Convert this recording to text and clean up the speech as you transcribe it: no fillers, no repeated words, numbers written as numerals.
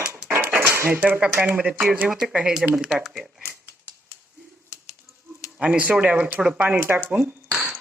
नाही, तडका पॅनमध्ये तीळ जे होते का, ह्याच्यामध्ये टाकते आता. आणि सोड्यावर थोडं पाणी टाकून.